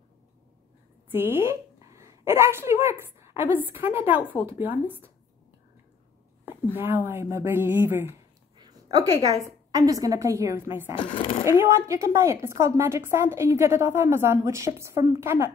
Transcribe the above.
See? It actually works. I was kind of doubtful, to be honest. But now I'm a believer. Okay, guys, I'm just gonna play here with my sand. If you want, you can buy it. It's called Magic Sand, and you get it off Amazon, which ships from Canada.